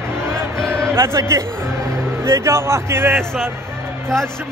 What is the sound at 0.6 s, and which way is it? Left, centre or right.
A man's voice, right.